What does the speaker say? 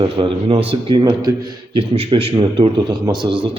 Sərfəli, münasib qiymətdir. 75 minə 4 otaq Masazırda.